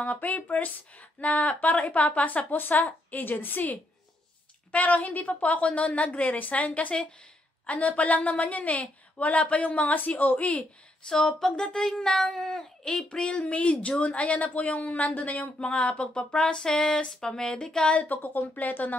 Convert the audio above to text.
Papers na para ipapasa po sa agency. Pero hindi pa po ako noon nagre-resign kasi ano pa lang naman yun eh, wala pa yung mga COE. So, pagdating ng April, May, June, ayan na po yung nandun na yung mga pagpa-process, pa-medical, pagkukumpleto ng